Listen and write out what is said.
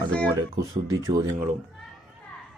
അതുപോലെ കുസൃതി ചോദ്യങ്ങളും.